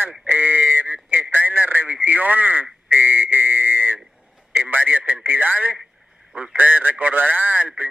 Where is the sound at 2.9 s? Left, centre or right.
Right.